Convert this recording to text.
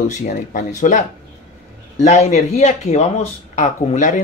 Producida en el panel solar. La energía que vamos a acumular en